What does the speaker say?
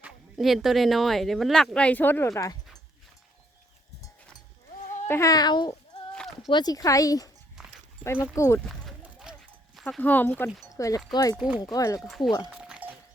เห็นตัวน้อยๆเดี๋ยวมันลักไล่ชนรถอ่ะ ไปหาเอา หัวสิไข่ ไปมะกรูด ผักหอมก่อนเพื่อจะก้อยกุ้งก้อยแล้วก็ขั่ว